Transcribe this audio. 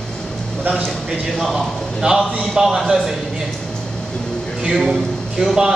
我这样写可以接受哈。然后 Z 包含在谁里面？Q，Q 包含。